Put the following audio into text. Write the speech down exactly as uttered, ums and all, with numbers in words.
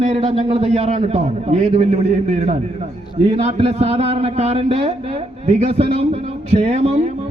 നേരിടാൻ ഞങ്ങൾ തയ്യാറാണ് കേട്ടോ. ഏത് വെല്ലുവിളിയെയും നേരിടാൻ. ഈ നാട്ടിലെ സാധാരണക്കാരന്റെ വികസനം, ക്ഷേമം.